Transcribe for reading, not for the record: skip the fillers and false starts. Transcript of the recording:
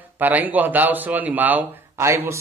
para engordar o seu animal. Aí você